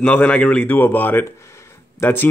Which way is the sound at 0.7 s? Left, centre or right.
Left.